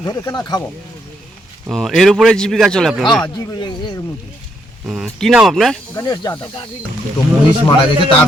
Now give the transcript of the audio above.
ধরে কেনা খাবো। ও, এর উপরে জীবিকা চলে আপনার? হ্যাঁ, জি, এর মধ্যে। কি নাম আপনার? গণেশ যাদব। দুটো মহিষ মারা গেছে তার।